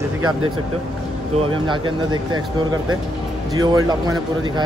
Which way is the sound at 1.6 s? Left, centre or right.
Centre.